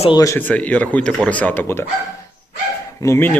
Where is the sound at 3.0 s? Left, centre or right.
Left.